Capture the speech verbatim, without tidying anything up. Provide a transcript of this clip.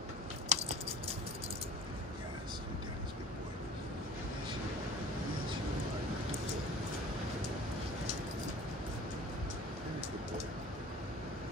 Yes, you're daddy's big boy. Yes, you are. Yes, you are. You're a good boy. You're a good boy.